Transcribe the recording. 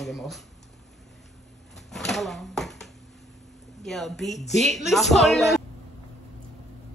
Hold on. Yeah, bitch. Bitch, look.